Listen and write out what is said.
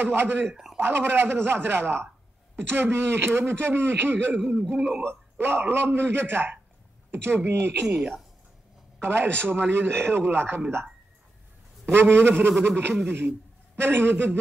Waxaad 24 saac tirahdaa Etoobiya iyo Kenya, Etoobiya iyo Kenya la milga tahay. Etoobiya iyo Kenya qabaa'il Soomaaliyeed xoog laa ka mid ah, qoomiyado fara badan bay ka mid yihiin, dal iyo dad.